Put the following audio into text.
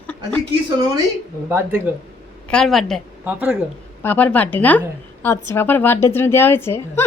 আজকে কি সোনামণি? বার্থডে গো। কার বার্থডে? পাপার গো। পাপার বার্থডে না? হ্যাঁ। আচ্ছা, পাপার বার্থডের জন্য দেওয়া হয়েছে।